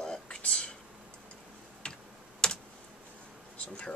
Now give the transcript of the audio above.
Select some